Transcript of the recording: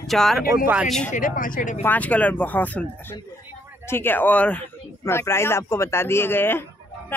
4 और 5, 5 कलर बहुत सुंदर, ठीक है। और प्राइस आपको बता दिए गए हैं।